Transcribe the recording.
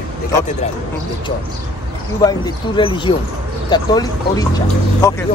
The cathedral, the church. You buy the two religion, Catholic, Oricha. Okay.